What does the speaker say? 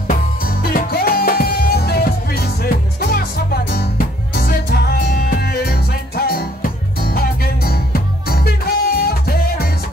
Because there's pieces. Come on, somebody. Say times and times again. Because there is.